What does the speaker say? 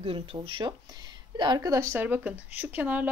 Görüntü oluşuyor. Bir de arkadaşlar bakın şu kenarlar.